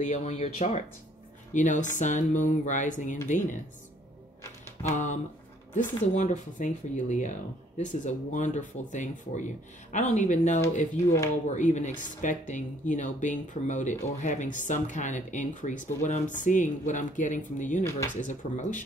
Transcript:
Leo on your charts. You know, Sun, Moon, Rising, and Venus. This is a wonderful thing for you, Leo. This is a wonderful thing for you. I don't even know if you all were even expecting, you know, being promoted or having some kind of increase. But what I'm seeing, what I'm getting from the universe is a promotion.